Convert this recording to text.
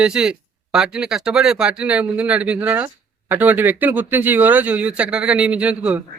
చేసి పార్టీని కష్టపడి పార్టీని ముందు నడిపించినాడు. అటువంటి వ్యక్తిని గుర్తించి ఈ రోజు యూత్ సెక్రటరీగా నియమించినందుకు.